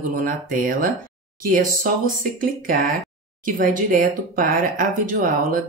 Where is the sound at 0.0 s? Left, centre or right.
Right.